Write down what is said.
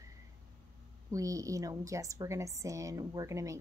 Yes, we're going to sin, we're going to make